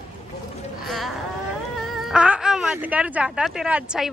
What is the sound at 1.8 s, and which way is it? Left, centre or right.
A woman's voice, centre.